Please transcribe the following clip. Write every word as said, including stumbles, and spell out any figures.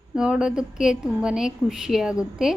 ನೋಡೋದಕ್ಕೆ ತುಂಬಾ ಖುಷಿಯಾಗುತ್ತೆ.